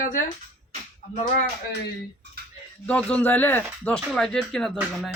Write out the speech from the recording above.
আছে, আপনারা এই 10 জন যাইলে 10টা লাইট কেনার দরকার নাই।